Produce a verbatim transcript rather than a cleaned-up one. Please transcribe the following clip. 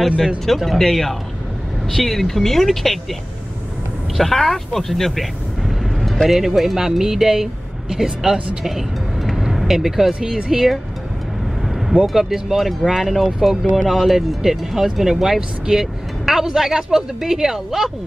Wouldn't have took the day off. She didn't communicate that. So how I supposed to know that? But anyway, my me day is us day. And because he's here, woke up this morning grinding on folk, doing all that, that husband and wife skit. I was like, I'm supposed to be here alone.